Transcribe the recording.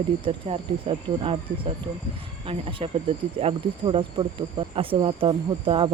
कधी तर 4 दिवसातून, 8 दिवसातून आणि अशा पद्धतीचे अगदीच थोडाच पडतो, पण असं वातावरण होतं.